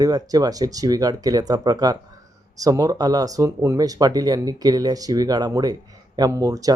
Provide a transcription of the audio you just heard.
भाषेत शिवीगाळ केल्याचा प्रकार समोर आला असून उन्मेष पाटील यांनी केलेल्या शिवीगाळामुळे या मोर्चा.